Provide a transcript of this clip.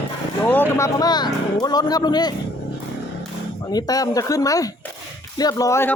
โยกขึ้นมาพม่าโอ้โหล้นครับลูกนี้ ฝั่งนี้แต้มจะขึ้นไหม เรียบร้อยครับ